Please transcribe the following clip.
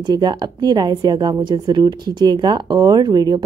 अपनी राय से आगाह मुझे ज़रूर कीजिएगा और वीडियो।